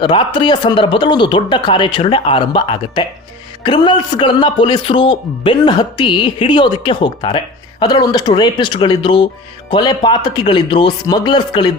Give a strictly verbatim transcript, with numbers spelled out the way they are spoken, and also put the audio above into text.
ರಾತ್ರಿಯ ಸಂದರ್ಭದಲ್ಲಿ ಒಂದು ದೊಡ್ಡ ಕಾರ್ಯಾಚರಣೆ ಆರಂಭ ಆಗುತ್ತೆ. ಕ್ರಿಮಿನಲ್ಸ್ಗಳನ್ನ ಪೊಲೀಸರು ಬೆನ್ನು ಹತ್ತಿ ಹಿಡಿಯೋದಕ್ಕೆ ಹೋಗ್ತಾರೆ. ಅದರಲ್ಲಿ ಒಂದಷ್ಟು ರೇಪಿಸ್ಟ್ಗಳಿದ್ರು, ಕೊಲೆ ಪಾತಕಿಗಳಿದ್ರು, ಸ್ಮಗ್ಲರ್ಸ್ಗಳಿದ್ರು.